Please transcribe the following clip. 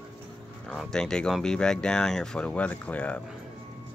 I don't think they're gonna be back down here for the weather clear up.